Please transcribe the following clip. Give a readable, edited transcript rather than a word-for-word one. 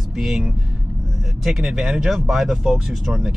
Being taken advantage of by the folks who stormed the